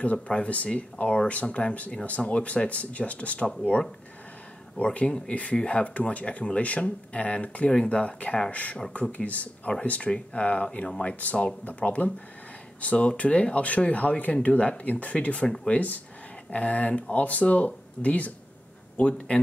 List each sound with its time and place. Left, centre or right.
0.3 s speech: left
4.8 s speech: centre